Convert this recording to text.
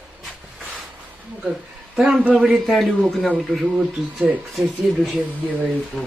Ну как, там повылетали окна, вот уже вот тут к соседу сейчас делают.